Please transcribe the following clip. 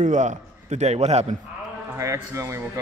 Through the day, what happened? I accidentally woke up.